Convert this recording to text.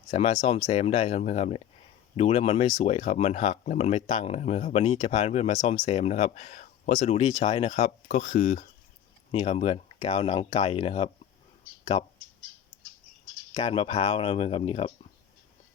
สามารถซ่อมแซมได้ครับเพื่อนครับเนี่ย ดูแล้วมันไม่สวยครับมันหักและมันไม่ตั้งนะเพื่อนครับวันนี้จะพาเพื่อนมาซ่อมแซมนะครับ วัสดุที่ใช้นะครับก็คือ นี่ครับเพื่อนกาวหนังไก่นะครับ กับ ก้านมะพร้าวนะเพื่อนครับนี่ครับ